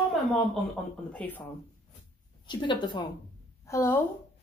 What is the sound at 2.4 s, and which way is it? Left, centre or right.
A woman's voice, centre.